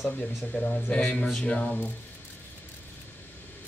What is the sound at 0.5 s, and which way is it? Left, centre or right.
Speech, centre.